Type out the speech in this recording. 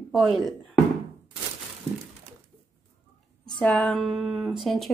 Oil. Isang century.